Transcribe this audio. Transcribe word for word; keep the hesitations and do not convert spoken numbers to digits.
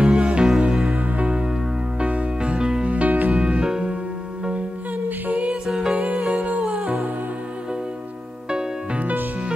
And he's a river wide.